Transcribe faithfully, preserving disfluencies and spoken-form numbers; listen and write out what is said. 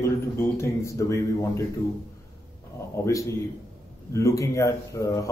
To do things the way we wanted to. Uh, obviously, looking at uh,